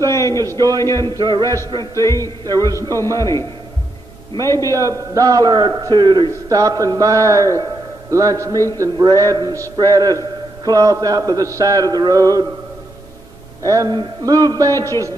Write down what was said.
Thing as going into a restaurant to eat. There was no money. Maybe a dollar or two to stop and buy lunch meat and bread and spread a cloth out by the side of the road and move benches.